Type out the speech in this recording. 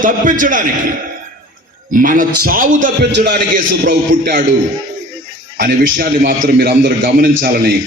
తప్పించడానికి, మన చావు తప్పించడానికి యేసు ప్రభు పుట్టాడు అనే విషయాన్ని మాత్రం మీరు అందరూ గమనించాలని.